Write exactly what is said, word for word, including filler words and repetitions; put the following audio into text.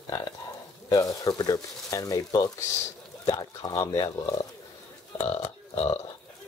Uh, uh, Herpaderp Anime Books dot com. They have a, uh, uh,